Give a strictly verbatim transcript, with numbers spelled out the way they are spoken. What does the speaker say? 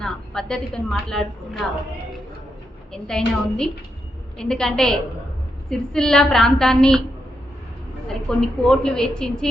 పద్ధతితో మాట్లాడుతున్న ఎంతైనా ఉంది. ఎందుకంటే సిరిసిల్ల ప్రాంతాన్ని మరి కొన్ని కోట్లు వెచ్చించి.